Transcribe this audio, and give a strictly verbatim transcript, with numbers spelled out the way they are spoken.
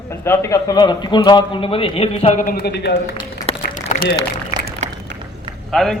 आणि जाते का चला टिकून राहा पूर्णपणे, हेच विचार करतो मी कधी बी आज. हे कारण.